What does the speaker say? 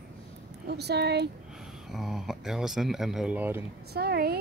Oops, sorry. Oh, Alison and her lighting. Sorry.